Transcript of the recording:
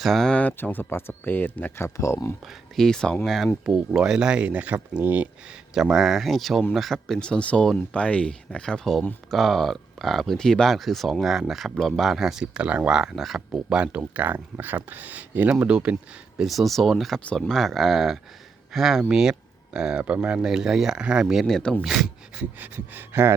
ครับช่องสปอตสเปซนะครับผมที่2งานปลูก100ไร่นะครับนี้จะมาให้ชมนะครับเป็นโซนๆไปนะครับผมก็พื้นที่บ้านคือ2งานนะครับรวมบ้าน50ตารางวานะครับปลูกบ้านตรงกลางนะครับนี้เรามาดูเป็นโซนๆนะครับส่วนมาก5 เมตรประมาณในระยะ5 เมตรเนี่ยต้องมี 5